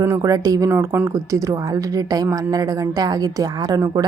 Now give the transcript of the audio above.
ಕೂಡ ಟಿವಿ ನೋಡ್ಕೊಂಡು ಕೂತಿದ್ರು. ಆಲ್ರೆಡಿ ಟೈಮ್ 12 ಗಂಟೆ ಆಗಿತ್ತು. ಯಾರನ್ನು ಕೂಡ.